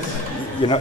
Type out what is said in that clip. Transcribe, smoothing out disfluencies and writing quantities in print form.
You know,